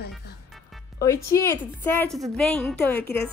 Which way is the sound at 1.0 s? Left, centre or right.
Centre.